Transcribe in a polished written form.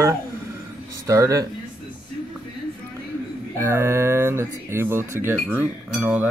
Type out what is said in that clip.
Start it, and it's able to get root and all that.